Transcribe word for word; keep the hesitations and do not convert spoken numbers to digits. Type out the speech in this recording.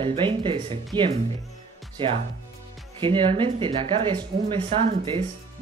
El veinte de septiembre. O sea, generalmente la carga es un mes antes.